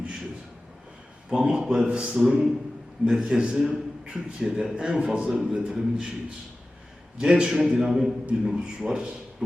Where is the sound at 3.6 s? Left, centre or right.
Centre.